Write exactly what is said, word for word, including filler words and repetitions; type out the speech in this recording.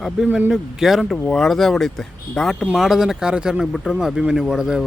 Abhimanyu guarantee ಹೊಡೆದೇ ಹೊಡೆಯುತ್ತೆ. Dot ಮಾಡೋದನ್ನ ಕಾರ್ಯಾಚರಣೆಗೆ ಬಿಟ್ಟರು ಅಭಿಮನ್ಯು ಹೊಡೆದೇ.